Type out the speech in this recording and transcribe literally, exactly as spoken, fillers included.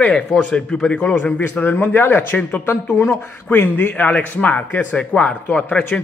Forse il più pericoloso in vista del mondiale, a centottantuno, quindi Alex Marquez è quarto a.